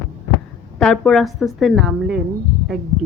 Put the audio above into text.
তারপর আস্তে আস্তে নামলেন এক।